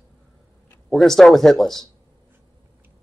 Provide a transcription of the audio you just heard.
We're going to start with hitless.